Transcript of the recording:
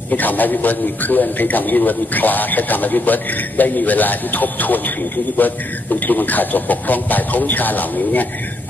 ที่ทำให้พี่เบิร์ดมีเพื่อนที่ทำให้พี่เบิร์ดมีคลาสและทำให้พี่เบิร์ดได้มีเวลาที่ทบทวนสิ่งที่พี่เบิร์ดบางทีมันขาดตกบกพร่องไปเพราะวิชาเหล่านี้เนี่ย